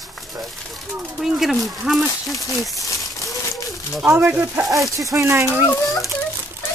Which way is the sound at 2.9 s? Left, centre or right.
Left.